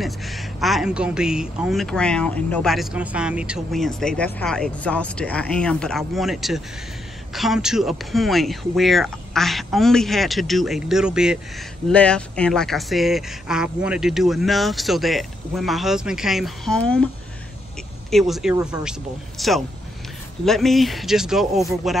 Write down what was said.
I am going to be on the ground and nobody's going to find me till Wednesday. That's how exhausted I am. But I wanted to come to a point where I only had to do a little bit left. And like I said, I wanted to do enough so that when my husband came home, it was irreversible. So let me just go over what